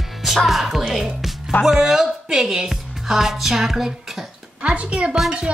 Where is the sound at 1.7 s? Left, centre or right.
Centre.